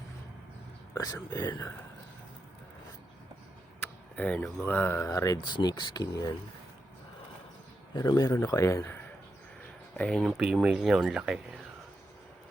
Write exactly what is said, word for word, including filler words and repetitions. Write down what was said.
Asan ba yan? Ayan, oh, mga red snake skin yan. Pero meron ako, ayan. Ayan yung female niya, ang laki.